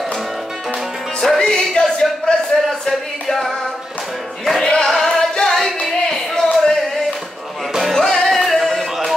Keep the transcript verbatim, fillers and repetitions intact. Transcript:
Sevilla siempre será Sevilla, mientras haya flores y mujeres.